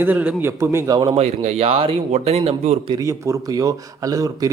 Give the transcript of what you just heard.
மனிதர்களிடம் எப்பவுமே கவனமாக இருங்க. யாரையும் உடனே நம்பி ஒரு பெரிய பொறுப்பையோ அல்லது ஒரு பெரிய